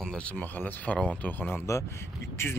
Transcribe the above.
Mahallasi Farovon to'yxonasida 200.